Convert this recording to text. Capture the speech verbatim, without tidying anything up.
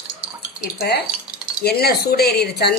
இப்போ எண்ணெய் சூடேறிடுச்சான்னு.